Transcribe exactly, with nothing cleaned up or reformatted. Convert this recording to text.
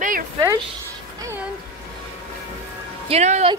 Bigger fish, and you know, like.